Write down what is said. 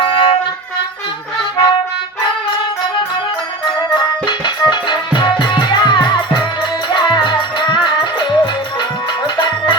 (no speech)